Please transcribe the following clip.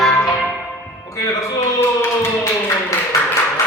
오케이, 박수.